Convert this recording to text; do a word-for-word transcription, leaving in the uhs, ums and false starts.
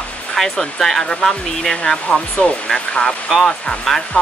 ใครสนใจอัลบั้มนี้นะฮะพร้อมส่งนะครับ ก็สามารถเข้า